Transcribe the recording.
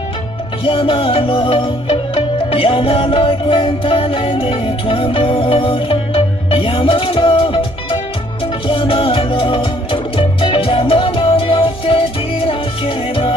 Llámalo, llámalo y cuéntale de tu amor. Llámalo, llámalo, llámalo, no te dirá que no.